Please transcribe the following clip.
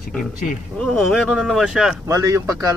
Si Kimchi. Oo, meron na naman siya. Mali yung pagka.